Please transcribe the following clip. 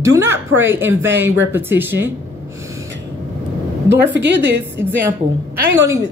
Do not pray in vain repetition. Lord, forgive this example. I ain't gonna even,